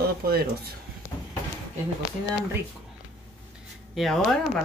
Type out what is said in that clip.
Todopoderoso. Que se cocinan rico. Y ahora vamos.